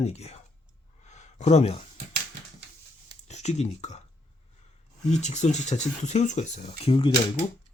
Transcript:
얘기예요. 그러면 수직이니까 이 직선식 자체를 또 세울 수가 있어요. 기울기도 알고.